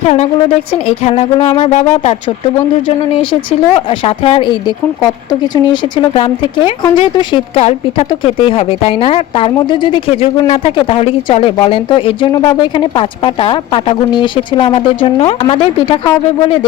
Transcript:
খেলনাগুলো দেখছেন, এই খেলনাগুলো আমার বাবা তার ছোট্ট বন্ধুর জন্য নিয়ে এসেছিল। সাথে আর এই দেখুন কত কিছু নিয়ে এসেছিল গ্রাম থেকে। এখন যেহেতু শীতকাল, পিঠা তো খেতেই হবে তাই না? তার মধ্যে যদি খেজুর গুড় না থাকে তাহলে কি চলে বলেন তো? এর জন্য বাবা এখানে 5 পাটা পাটাগুড় নিয়ে এসেছিল আমাদের জন্য। আমাদের পিঠা খাওয়াবে বলে।